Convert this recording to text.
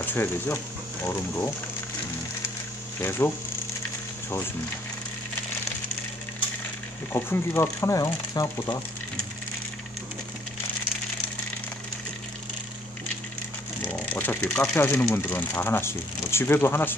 맞춰야 되죠. 얼음으로 계속 저어줍니다. 거품기가 편해요, 생각보다. 뭐 어차피 카페 하시는 분들은 다 하나씩, 뭐 집에도 하나씩.